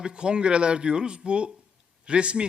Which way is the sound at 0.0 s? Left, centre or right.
Right.